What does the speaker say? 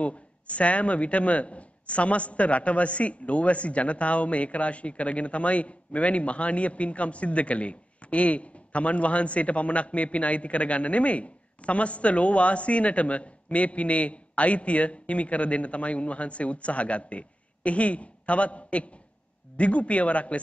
සෑම විටම සමස්ත රටවැසි ලෝවැසි ජනතාවම ඒකරාශී කරගෙන තමයි මෙවැනි මහානීය පින්කම් සිද්ධ කළේ. ඒ තමන් වහන්සේට පමණක් මේ පින අයිති කරගන්න නෙමෙයි. සමස්ත ලෝවාසීනටම මේ පිනේ අයිතිය හිමි කර දෙන්න තමයි උන්වහන්සේ උත්සාහ ගත්තේ. එහි තවත් එක් දිගු පියවරක් ලෙස.